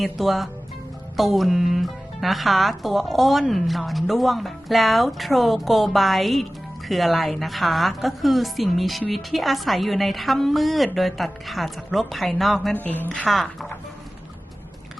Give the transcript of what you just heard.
ตัว ตุ่นนะคะ ตัวอ้นหนอนด้วงแบบแล้วโทรโกไบต์คืออะไรนะคะ ก็คือสิ่งมีชีวิตที่อาศัยอยู่ในถ้ำมืดโดยตัดขาดจากโลกภายนอกนั่นเองค่ะ